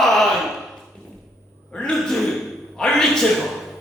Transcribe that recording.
இழுத்து அள்ளிச் செல்வார்.